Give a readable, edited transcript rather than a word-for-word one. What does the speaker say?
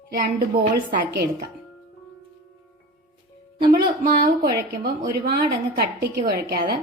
രണ്ട് ബോൾസ് ആക്കി എടുക്കാം. നമ്മൾ മാവ് കുഴയ്ക്കുമ്പം ഒരുപാടങ്ങ് കട്ടിക്ക് കുഴയ്ക്കാതെ